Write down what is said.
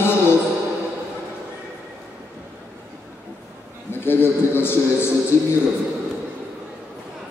На ковер приглашается Темиров.